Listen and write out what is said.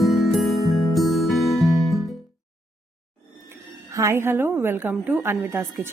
Hi hello, welcome to Anvitha's kitchen.